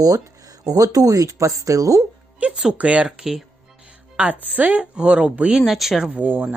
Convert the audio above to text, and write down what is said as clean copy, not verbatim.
Готують пастилу і цукерки. А це горобина червона.